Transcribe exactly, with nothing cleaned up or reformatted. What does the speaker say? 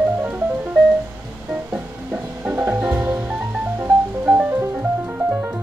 (no speech)